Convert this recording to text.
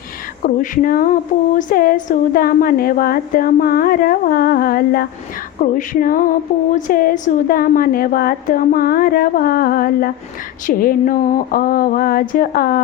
કૃષ્ણ પૂછે સુદામાને વાત મારા વાલા, કૃષ્ણ પૂછે સુદામાને વાત મારા વાલા, શેનો અવાજ?